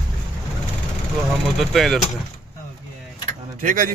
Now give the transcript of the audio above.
तो हम उतरते हैं इधर से, ठीक है जी।